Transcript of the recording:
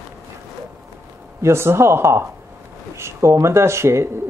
有时候哈，我们的血。